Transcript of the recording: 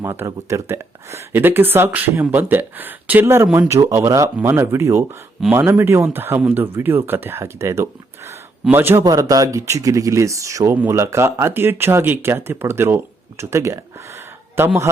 ಮಾತ್ರ ಗೊತ್ತಿರುತ್ತೆ. ಇದಕ್ಕೆ ಸಾಕ್ಷಿ ಎಂಬಂತೆ ಚಿಲ್ಲರ್ ಮಂಜು ಅವರ ಮನಮಿಡಿಯುವಂತಹ ಒಂದು ವಿಡಿಯೋ ಕತೆ ಆಗಿದೆ ಇದು. ಮಜಾ ಭಾರತ ಗಿಚ್ಚಿ ಗಿಲಿಗಿಲಿ ಶೋ ಮೂಲಕ ಅತಿ ಹೆಚ್ಚಾಗಿ ಖ್ಯಾತಿ ಪಡೆದಿರೋ ಜೊತೆಗೆ ತಮ್ಮ.